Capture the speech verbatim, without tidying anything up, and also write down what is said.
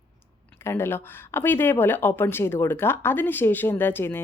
കണ്ടല്ലോ. അപ്പോൾ ഇതേപോലെ ഓപ്പൺ ചെയ്ത് കൊടുക്കുക. അതിനുശേഷം എന്താ ചെയ്യുന്നത്?